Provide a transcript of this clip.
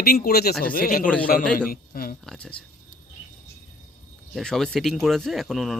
Setting করেছে সবে, setting করেছে সবে, তাই তো? হ্যাঁ। আচ্ছা আচ্ছা, সবে সেটিং করেছে এখনো।